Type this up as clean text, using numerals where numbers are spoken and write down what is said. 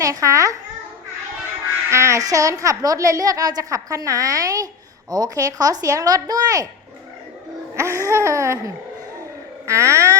ไหนคะ เชิญขับรถเลยเลือกเอาจะขับคันไหน โอเค ขอเสียงรถด้วย